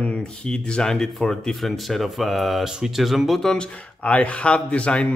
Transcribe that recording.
He designed it for a different set of switches and buttons. I have designed